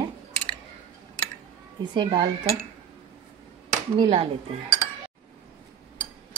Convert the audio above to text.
इसे डालकर मिला लेते हैं।